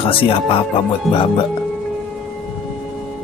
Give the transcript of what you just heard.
Kasih apa-apa buat Baba.